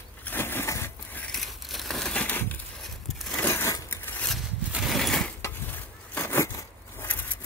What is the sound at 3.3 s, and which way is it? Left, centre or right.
Crushing, left.